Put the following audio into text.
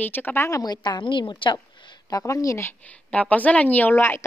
Cho các bác là 18.000 một chậu. Đó các bác nhìn này. Đó có rất là nhiều loại.